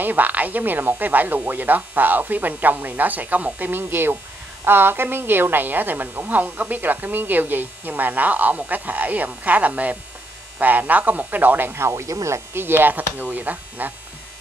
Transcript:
Cái vải giống như là một cái vải lụa vậy đó, và ở phía bên trong thì nó sẽ có một cái miếng gel. Cái miếng gel này á, thì mình cũng không có biết là cái miếng gel gì, nhưng mà nó ở một cái thể khá là mềm và nó có một cái độ đàn hồi giống như là cái da thịt người vậy đó nè.